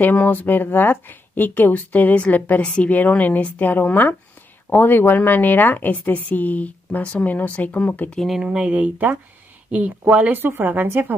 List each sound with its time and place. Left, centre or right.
0.0 s speech: left
8.3 s speech: centre; by 11.1 s right